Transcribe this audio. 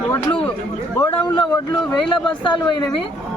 వడ్లు గోడౌన్లో వడ్లు వేల బస్తాలు పోయినవి.